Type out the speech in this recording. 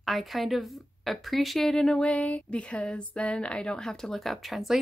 I kind of appreciate in a way, because then I don't have to look up translations.